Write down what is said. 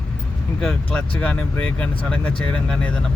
ఇంకా క్లచ్ కానీ బ్రేక్ కానీ సడన్గా చేయడం కానీ ఏదైనా.